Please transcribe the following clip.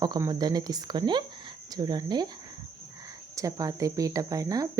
ఒక ముద్దని తీసుకొని చూడండి, చపాతీ పీట పైన.